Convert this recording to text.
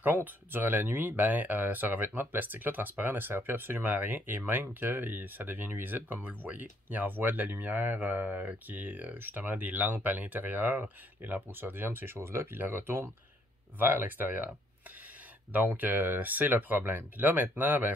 Contre, durant la nuit, ben, ce revêtement de plastique-là transparent ne sert plus absolument à rien et même que ça devient nuisible, comme vous le voyez. Il envoie de la lumière qui est justement des lampes à l'intérieur, les lampes au sodium, ces choses-là, puis il la retourne vers l'extérieur. Donc, c'est le problème. Puis là, maintenant, ben,